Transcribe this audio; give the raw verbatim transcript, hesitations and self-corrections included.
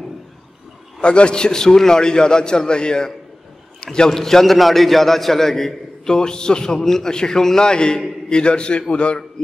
अगर सूर्य नाड़ी ज़्यादा चल रही है, जब चंद्र नाड़ी ज़्यादा चलेगी तो सुषुम्ना ही इधर से उधर।